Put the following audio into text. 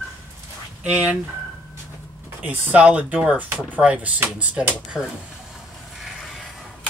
And a solid door for privacy instead of a curtain.